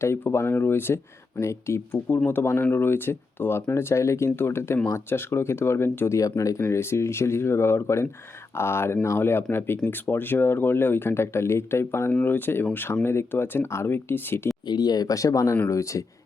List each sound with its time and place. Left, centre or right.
0.0 s speech: left
14.7 s speech: left